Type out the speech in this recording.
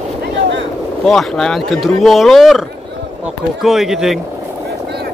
Wah, layangan gendruwo lur. Ogogo iki, Ding.